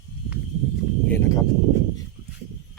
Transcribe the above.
นี่นะครับ